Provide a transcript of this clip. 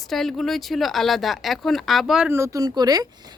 স্টাইলগুলোই ছিল আলাদা। এখন আবার নতুন করে।